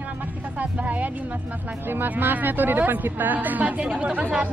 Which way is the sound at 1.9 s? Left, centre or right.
Right.